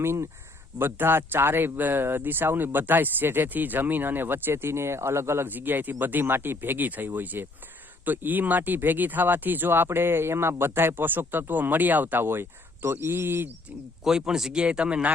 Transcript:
જમીન બધા ચારેય દિશાઓની બધા શેઢેથી જમીન અને વચ્ચેથી ને અલગ અલગ જગ્યાએથી બધી માટી ભેગી થઈ હોય છે. તો એ માટી ભેગી થવાથી જો આપણે એમાં બધાય પોષક તત્વો મળી આવતા હોય તો એ કોઈ પણ જગ્યાએ તમે ના.